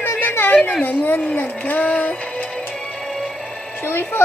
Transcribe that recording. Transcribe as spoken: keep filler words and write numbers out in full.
Na na na na na na na. Should we follow?